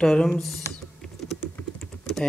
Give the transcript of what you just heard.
Terms.